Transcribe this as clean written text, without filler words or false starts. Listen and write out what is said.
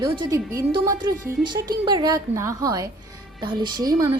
যদি বিন্দুমাত্র হিংসা কিংবা রাগ না হয়, তাহলে সেই মানুষ।